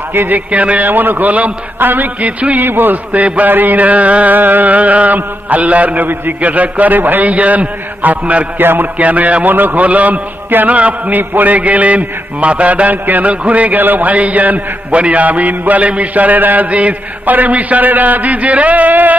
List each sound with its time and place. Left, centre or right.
0.1 s a man's voice: right
0.5 s a man's voice: right
2.6 s a man's voice: right
3.1 s a man's voice: right
8.5 s a man's voice: right
8.9 s a man's voice: right